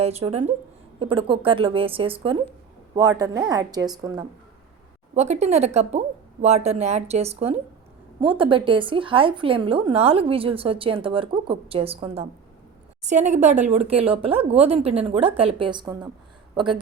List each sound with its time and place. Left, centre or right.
0.0 s a woman's voice: right
5.1 s a woman's voice: right